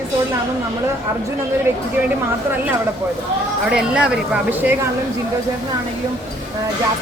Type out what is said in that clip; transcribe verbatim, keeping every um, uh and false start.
എപ്പിസോഡിലാണ് നമ്മൾ അർജുൻ എന്നൊരു വ്യക്തിക്ക് വേണ്ടി മാത്രമല്ല അവിടെ പോയത്. അവിടെ എല്ലാവരും, ഇപ്പോൾ അഭിഷേക് ആണെങ്കിലും ജിൻഡോ ചേട്ടനാണെങ്കിലും.